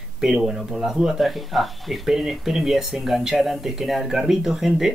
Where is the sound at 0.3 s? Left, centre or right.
Centre.